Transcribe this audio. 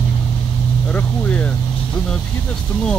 Рахує за необхідне встановлювати.